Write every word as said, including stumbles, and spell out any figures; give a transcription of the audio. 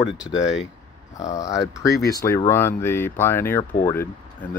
Today. Uh, I had previously run the Pioneer ported, and